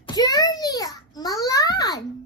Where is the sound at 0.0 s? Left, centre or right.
Centre.